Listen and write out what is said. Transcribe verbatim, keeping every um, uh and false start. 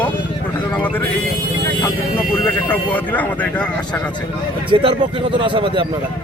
প্রশাসন আমাদের এই শান্তিপূর্ণ পরিবেশ একটা উপহার দিবে, আমাদের এটা আশ্বাস আছে। জেতার পক্ষে কত আশাবাদী আপনারা?